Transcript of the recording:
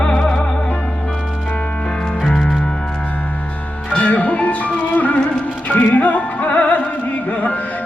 대홍초를 기억하는 이가.